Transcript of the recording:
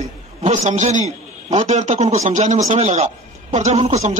वो समझे नहीं, बहुत देर तक उनको समझाने में समय लगा, पर जब उनको समझा।